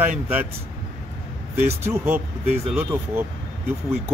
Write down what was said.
That there's still hope, there's a lot of hope if we go.